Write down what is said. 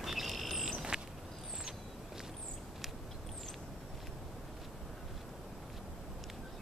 (no speech)